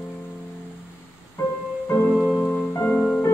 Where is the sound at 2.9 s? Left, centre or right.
Centre.